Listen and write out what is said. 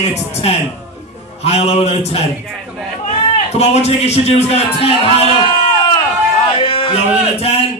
It's 10. Higher or lower than a 10? Come on, what do you think it should do? He's got a 10. Higher, lower? Lower than a 10.